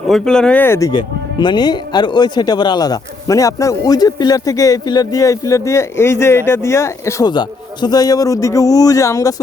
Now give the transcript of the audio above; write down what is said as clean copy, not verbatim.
ওই পিলার হয়ে এদিকে, মানে আর ওই সাইড আবার আলাদা। মানে আপনার ওই যে পিলার থেকে এই পিলার দিয়ে এই পিলার দিয়ে এই যে এটা দিয়ে সোজা সোজা আবার ওদিকে ওই যে আম গাছ।